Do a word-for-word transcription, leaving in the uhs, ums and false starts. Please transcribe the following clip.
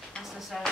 Asta.